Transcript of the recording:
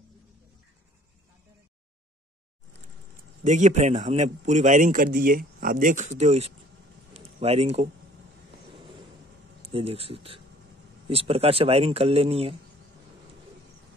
देखिए फ्रेंड, हमने पूरी वायरिंग कर दी है। आप देख सकते हो इस वायरिंग को, ये देख सकते हो, इस प्रकार से वायरिंग कर लेनी है।